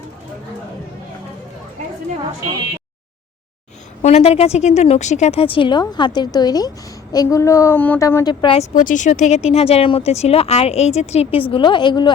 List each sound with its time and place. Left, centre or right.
4.0 s speech: left
8.7 s speech: left